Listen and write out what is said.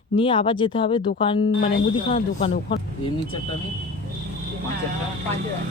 নিয়ে আবার যেতে হবে দোকান, মানে মুদিখানার দোকানে। ওখানে। এই নিচেরটা আমি পাঁচেরটা।